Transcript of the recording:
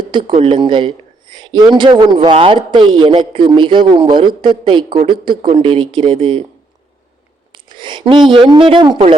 கொள்ளுங்கள் என்ற உன் வார்த்தை எனக்கு மிகவும் வருத்தத்தை கொடுத்து கொண்டிருக்கிறது. நீ என்னிடம்.